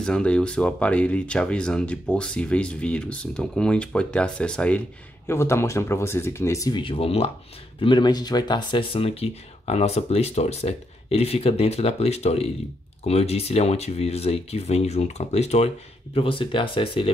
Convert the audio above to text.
Aí o seu aparelho e te avisando de possíveis vírus. Então, como a gente pode ter acesso a ele, eu vou estar mostrando para vocês aqui nesse vídeo. Vamos lá. Primeiramente, a gente vai estar acessando aqui a nossa Play Store, certo? Ele fica dentro da Play Store. Ele, como eu disse, ele é um antivírus aí que vem junto com a Play Store. E para você ter acesso a ele é